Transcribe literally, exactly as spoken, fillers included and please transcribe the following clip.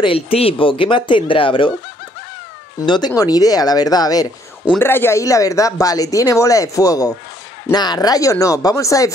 El tipo, ¿qué más tendrá, bro? No tengo ni idea, la verdad. A ver, un rayo ahí, la verdad. Vale, tiene bola de fuego. Nah, rayo no. Vamos a